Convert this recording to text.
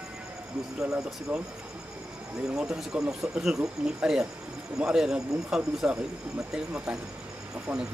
Gauche droite laa dox si kawam. Léegi nag moo doxee si kawam nag, so ëttal ko mu arrière, mu arrière nag, bu mu xaw dugg saako yi, ma teg sama tànk, ma foog ne.